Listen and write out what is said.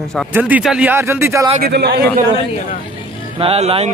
जल्दी चल यार, जल्दी चल, आगे चलो, आगे चलो। मैं लाइन।